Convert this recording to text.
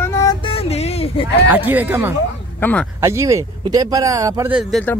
No entendí. Aquí ve, cama. Cama, allí ve. Usted para la parte del trampolín.